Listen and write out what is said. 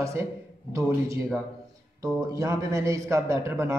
से धो लीजिएगा। तो यहाँ पे मैंने इसका बैटर बना।